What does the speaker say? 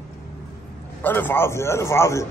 الف عافية، الف عافية.